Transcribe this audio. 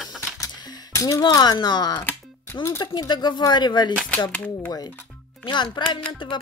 Милана, ну мы так не договаривались с тобой. Милан, правильно ты.